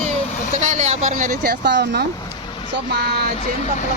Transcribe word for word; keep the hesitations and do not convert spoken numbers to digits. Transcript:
పుచ్చకాయల వ్యాపారం అయితే చేస్తూ ఉన్నాం. సో మా చేను పక్కల.